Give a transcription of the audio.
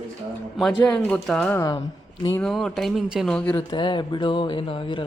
ಮಜಾ ಹೆಂಗೆ ಗೊತ್ತಾ? ನೀನು ಟೈಮಿಂಗ್ ಚೈನ್ ಹೋಗಿರುತ್ತೆ ಬಿಡು, ಏನೂ ಆಗಿರಲ್ಲ.